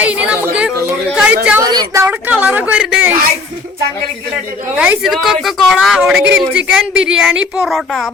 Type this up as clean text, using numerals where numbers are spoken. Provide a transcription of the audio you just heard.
ഇനി നമുക്ക് കഴിച്ചാ മതി. അവിടെ കളറൊക്കെ വരുന്നുണ്ട് ഗൈസ്. ഇത് കൊക്കക്കോള, അവിടെ ഗ്രിൽ ചിക്കൻ, ബിരിയാണി, പൊറോട്ട.